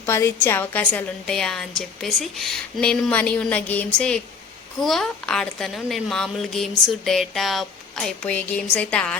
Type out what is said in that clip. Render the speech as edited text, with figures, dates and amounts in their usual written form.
సంపాదించే అవకాశాలు ఉంటాయా అని చెప్పేసి నేను మనీ ఉన్న గేమ్సే ఎక్కువ ఆడతాను. నేను మామూలు గేమ్స్, డేటా అయిపోయే గేమ్స్ అయితే.